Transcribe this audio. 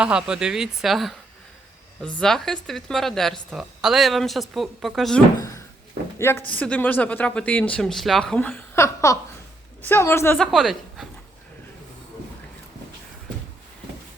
Ага, подивіться. Захист від мародерства. Але я вам зараз покажу, як сюди можна потрапити іншим шляхом. Ха-ха. Все, можна заходити.